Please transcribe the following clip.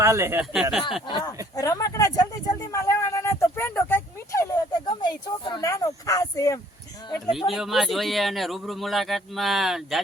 હાલે છે અત્યારે. હા, રમકડા જલ્દી જલ્દીમાં લેવાના ને તો પેંડો કઈક મીઠાઈ લે કે ગમે એ છોકરો નાનો ખાશે એમ. એટલે થોડીક વિડીયોમાં જોઈએ અને રૂબરૂ મુલાકાતમાં.